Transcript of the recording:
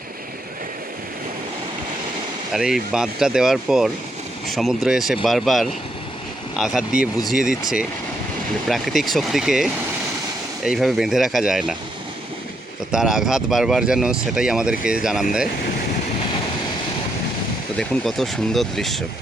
আর এই বাঁধটা দেওয়ার পর সমুদ্র এসে বারবার আঘাত দিয়ে বুঝিয়ে দিচ্ছে যে প্রাকৃতিক শক্তিকে এইভাবে বেঁধে রাখা যায় না। তো তার আঘাত বারবার যেন সেটাই আমাদেরকে জানান দেয়। তো দেখুন কত সুন্দর দৃশ্য।